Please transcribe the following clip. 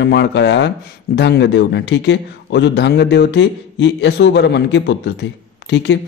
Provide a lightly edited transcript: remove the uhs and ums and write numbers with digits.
निर्माण कराया? धंगदेव ने, ठीक है। और जो धंगदेव थे ये यशोवर्मन के पुत्र थे, ठीक है।